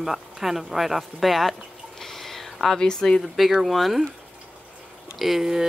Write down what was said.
Kind of right off the bat. Obviously the bigger one is